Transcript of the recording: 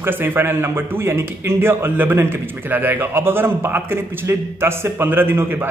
का semifinal number 2 यानी कि इंडिया और लेबनान के बीच में खेला जाएगा। अब अगर हम बात करें पिछले 10 से 15 दिनों के बारे।